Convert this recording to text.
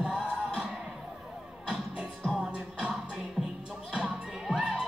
It's on and popping, ain't no stopping.